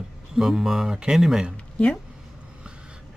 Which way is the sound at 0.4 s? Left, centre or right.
Centre.